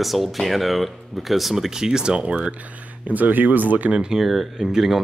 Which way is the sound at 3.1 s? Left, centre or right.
Right.